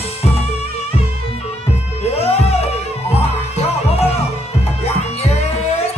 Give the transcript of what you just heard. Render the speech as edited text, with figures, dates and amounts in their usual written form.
Yo, yo, ya, ye.